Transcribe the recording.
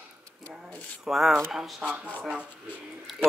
Guys, Wow. I'm shocked myself.